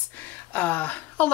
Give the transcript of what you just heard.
Although